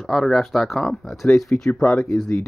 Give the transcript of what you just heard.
Autographs.com. Today's featured product is the